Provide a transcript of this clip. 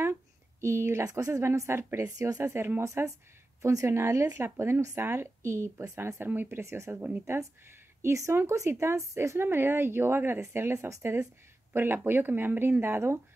Y las cosas van a estar preciosas, hermosas, funcionales, la pueden usar y pues van a estar muy preciosas, bonitas. Y son cositas, es una manera de yo agradecerles a ustedes por el apoyo que me han brindado.